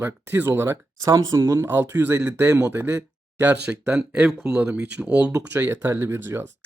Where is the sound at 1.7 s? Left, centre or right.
Right.